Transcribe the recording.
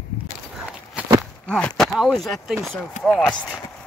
How is that thing so fast?